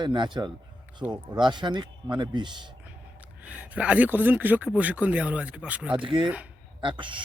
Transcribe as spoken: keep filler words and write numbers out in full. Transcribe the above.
Natural. So রাসায়নিক মানে বিষ। স্যার, আজকে কতজন কৃষককে প্রশিক্ষণ দেওয়া হলো আজকে পাঁশকুড়াতে? আজকে একশো।